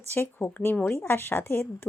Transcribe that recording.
হচ্ছে ঘুগনি মুড়ি আর সাথে।